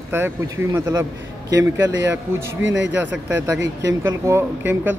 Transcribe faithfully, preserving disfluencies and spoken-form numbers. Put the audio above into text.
है, कुछ भी मतलब केमिकल या कुछ भी नहीं जा सकता है, ताकि केमिकल को केमिकल।